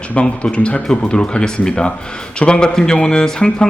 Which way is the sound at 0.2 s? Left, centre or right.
Left.